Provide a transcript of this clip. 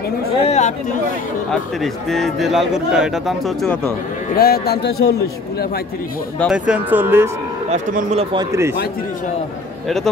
38। যে লাল গরুটা, এটা দাম হচ্ছে কত? এটা দাম চাই 40, মূল্য 35। দাম চাইছেন 40, কাস্টমার মূল্য 35। 35। এটা তো।